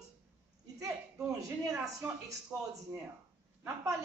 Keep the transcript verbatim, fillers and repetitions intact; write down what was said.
Li te yon jenerasyon ekstraòdinè. N ap pale.